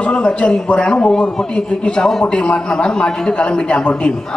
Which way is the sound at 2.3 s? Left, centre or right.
Left.